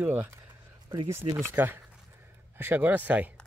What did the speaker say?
Lá. Preguiça de buscar. Acho que agora sai.